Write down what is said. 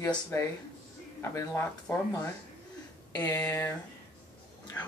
Yesterday, I've been locked for a month, and I